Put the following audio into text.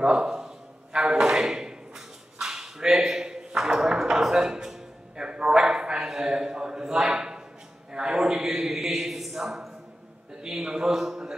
All. Have a good day. Today we are going to present a product and our design, an IoT based irrigation system. The team members and the